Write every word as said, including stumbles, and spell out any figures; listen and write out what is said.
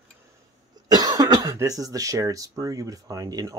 This is the shared sprue you would find in